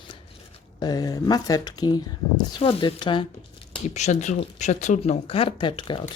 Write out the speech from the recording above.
Maseczki, słodycze i przecudną karteczkę od